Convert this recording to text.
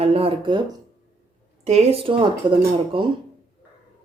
நல்லா இருக்குது, டேஸ்ட்டும் அற்புதமாக இருக்கும்.